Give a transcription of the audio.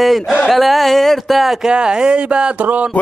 Kala heerta kahey baadroon.